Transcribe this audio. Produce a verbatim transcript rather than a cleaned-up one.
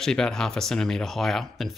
Actually about half a centimeter higher than